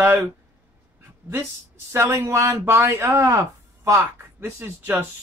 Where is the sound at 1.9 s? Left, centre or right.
Right.